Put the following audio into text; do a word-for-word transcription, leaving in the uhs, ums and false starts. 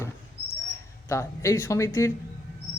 তা এই সমিতির।